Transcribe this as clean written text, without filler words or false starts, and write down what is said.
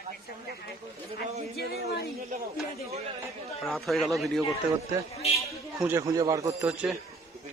রাত হয়ে গেল ভিডিও করতে করতে, খুঁজে খুঁজে বার করতে হচ্ছে।